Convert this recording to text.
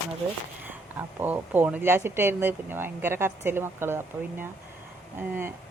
അപ്പോൾ പോണില്ലാച്ചിട്ടായിരുന്നു. പിന്നെ ഭയങ്കര കരച്ചിൽ മക്കൾ. അപ്പോൾ പിന്നെ.